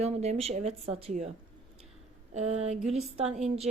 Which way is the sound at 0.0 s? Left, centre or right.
Right.